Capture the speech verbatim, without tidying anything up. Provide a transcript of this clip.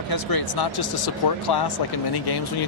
Has great. It's not just a support class like in many games. When you